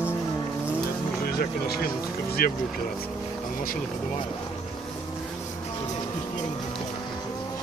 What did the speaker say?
Одну железяку нашли, но только в землю упираться. А машину поднимают. В ту сторону.